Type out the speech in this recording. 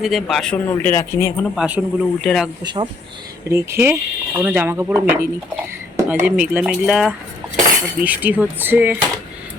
বাসন উল্টে রাখিনি এখনও, বাসনগুলো উল্টে রাখবো সব রেখে, এখনও জামা কাপড়ও মেলিনি। মাঝে মেঘলা মেঘলা বৃষ্টি হচ্ছে।